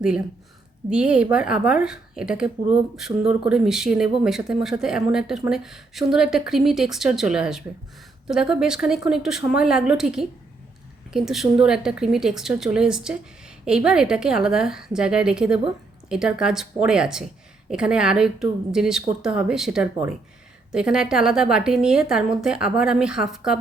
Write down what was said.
দিলাম। দিয়ে এবার আবার এটাকে পুরো সুন্দর করে মিশিয়ে নেব। মেশাতে মেশাতে এমন একটা মানে সুন্দর একটা ক্রিমি টেক্সচার চলে আসবে। তো দেখো বেশ খানিকক্ষণ একটু সময় লাগলো ঠিকই, কিন্তু সুন্দর একটা ক্রিমি টেক্সচার চলে এসছে। এইবার এটাকে আলাদা জায়গায় রেখে দেবো, এটার কাজ পরে আছে, এখানে আরও একটু জিনিস করতে হবে সেটার পরে। তো এখানে একটা আলাদা বাটি নিয়ে তার মধ্যে আবার আমি হাফ কাপ।